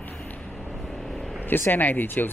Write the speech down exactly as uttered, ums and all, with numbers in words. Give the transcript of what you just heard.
Chiếc xe này thì chiều